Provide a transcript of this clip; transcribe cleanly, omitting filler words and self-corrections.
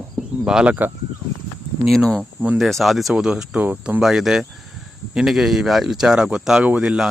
ಬಾಲಕ, ನೀನು ಮುಂದೆ ಸಾಧಿಸುವುದಷ್ಟು ತುಂಬ ಇದೆ, ನಿನಗೆ ಈ ವಿಚಾರ ಗೊತ್ತಾಗುವುದಿಲ್ಲ.